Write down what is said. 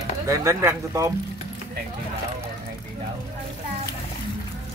Đang đánh răng cho tôm. Hàng tiền đạo, hàng tiền đạo.